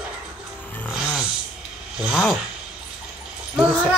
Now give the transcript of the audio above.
Wow.